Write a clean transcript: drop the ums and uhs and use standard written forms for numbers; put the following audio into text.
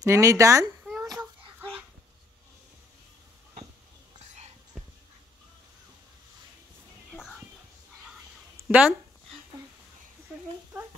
Nini done? Done?